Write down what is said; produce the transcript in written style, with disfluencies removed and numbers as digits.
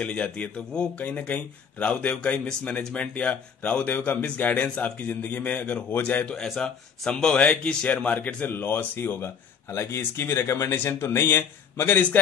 चली जाती है। तो वो कहीं ना कहीं राहुदेव का ही मिसमैनेजमेंट या राहुदेव का मिसगाइडेंस आपकी जिंदगी में अगर हो जाए तो ऐसा संभव है कि शेयर मार्केट से लॉस ही होगा। हालांकि इसकी भी रिकमेंडेशन तो नहीं है, मगर इसका।